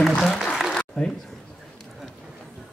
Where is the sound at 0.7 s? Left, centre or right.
Centre.